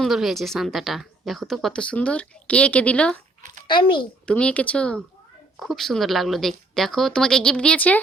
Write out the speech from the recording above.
সুন্দর হয়েছে সান্তাটা, দেখো তো কত সুন্দর। কে এঁকে দিল? আমি। তুমি এঁকেছো? খুব সুন্দর লাগলো দেখো, তোমাকে গিফট দিয়েছে।